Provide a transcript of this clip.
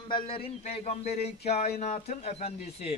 Peygamberlerin peygamberi, kainatın efendisi.